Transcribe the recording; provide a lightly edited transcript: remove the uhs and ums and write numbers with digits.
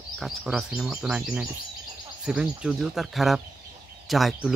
কাজ করা সিনেমা। তো 1997 যদিও তার খারাপ যায়।